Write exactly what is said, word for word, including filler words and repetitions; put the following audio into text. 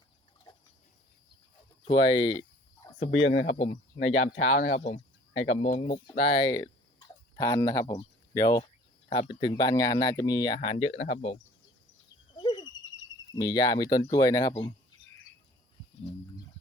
ช่วย เสบียงนะครับ ผมในยามเช้านะครับ ผมให้กับน้องมุกได้ ทานนะครับ ผม เดี๋ยวถ้าไปถึงบ้านงานน่าจะมีอาหารเยอะนะครับ ผม มีหญ้ามีต้นกล้วยนะครับ ผม อืม